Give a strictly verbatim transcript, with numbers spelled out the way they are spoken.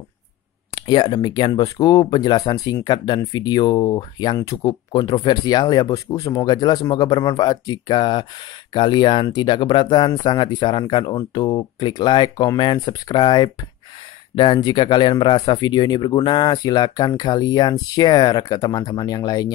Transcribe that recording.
Ya, demikian bosku penjelasan singkat dan video yang cukup kontroversial ya bosku. Semoga jelas, semoga bermanfaat. Jika kalian tidak keberatan, sangat disarankan untuk klik like, comment, subscribe. Dan jika kalian merasa video ini berguna, silakan kalian share ke teman-teman yang lainnya.